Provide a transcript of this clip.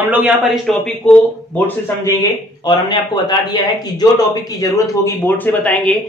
हम लोग यहाँ पर इस टॉपिक को बोर्ड से समझेंगे और हमने आपको बता दिया है कि जो टॉपिक की जरूरत होगी बोर्ड से बताएंगे।